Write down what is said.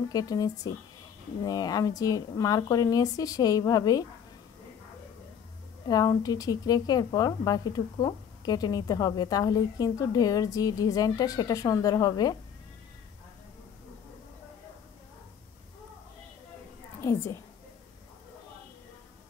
কেটে নিচ্ছি। আমি যে মার্ক করে নিয়েছি সেইভাবেই রাউন্ডটি ঠিক রেখে এরপর বাকিটুকু কেটে নিতে হবে, তাহলেই কিন্তু ঢেউয়ের যে ডিজাইনটা সেটা সুন্দর হবে। এই যে।